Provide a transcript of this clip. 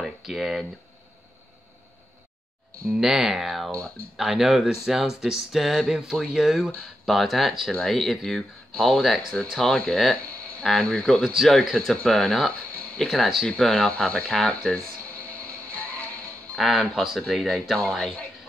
Again. Now, I know this sounds disturbing for you, but actually, if you hold X at the target, and we've got the Joker to burn up, you can actually burn up other characters. And possibly they die.